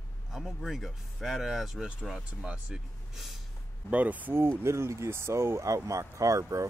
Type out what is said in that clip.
I'm gonna bring a fat ass restaurant to my city. Bro, the food literally gets sold out my car, bro.